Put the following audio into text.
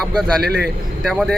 अपघात झालेले आहे. त्यामध्ये.